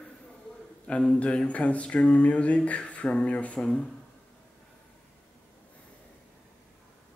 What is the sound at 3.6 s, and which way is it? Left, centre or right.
Speech, centre.